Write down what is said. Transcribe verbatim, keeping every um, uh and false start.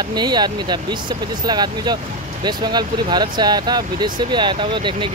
आदमी ही आदमी था, बीस से पच्चीस लाख आदमी जो वेस्ट बंगाल पूरी भारत से आया था, विदेश से भी आया था वो देखने के।